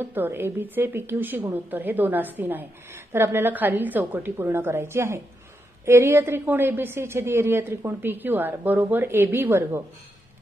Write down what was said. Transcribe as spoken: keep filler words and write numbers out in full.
गुणोत्तर ए बीचे पी क्यूशी गुणोत्तर हे दोनास तीन आहे. तर आपल्याला खालील चौकटी पूर्ण करायची आहे. एरिया त्रिकोण एबीसी छेदी एरिया त्रिकोण P Q R बरोबर ए बी वर्ग.